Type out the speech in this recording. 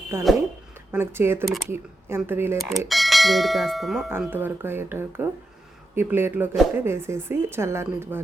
దాన్ని మనకి చేతులకి ఎంత వీలైతే వేడి కాస్తామో అంతవరకు అయ్యేటవరకు ఈ ప్లేట్లోకి అయితే వేసేసి చల్లారనివ్వాలి.